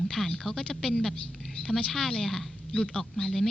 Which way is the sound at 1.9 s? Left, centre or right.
Centre.